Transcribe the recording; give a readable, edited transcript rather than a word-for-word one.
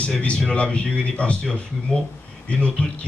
Sèvis pandan l ap jere, ni pastè Frimo, e nou tout ki.